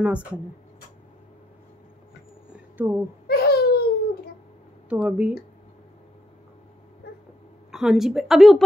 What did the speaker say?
अनानास खाना है। तो अभी हाँ जी, अभी ऊपर।